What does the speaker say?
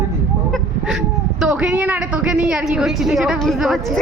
তোকে নিয়ে না রে, তোকে নিয়ে আর কি করছি তুই সেটা বুঝতে পারছিস।